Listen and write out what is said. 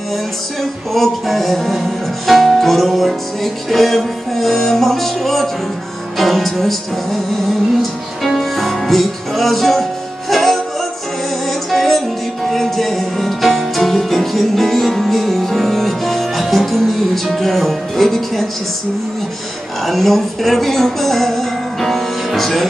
And simple plan. Go to work, take care of fam. I'm sure you understand. Because you're heaven sent, independent. Do you think you need me? I think I need you, girl. Baby, can't you see? I know very well. Just